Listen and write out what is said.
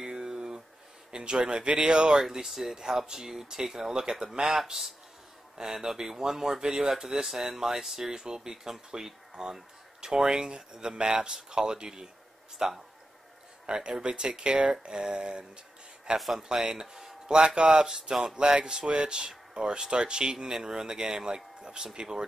You enjoyed my video, or at least it helped you taking a look at the maps. And there'll be one more video after this, and my series will be complete on touring the maps Call of Duty style. Alright, everybody take care and have fun playing Black Ops. Don't lag switch or start cheating and ruin the game like some people were.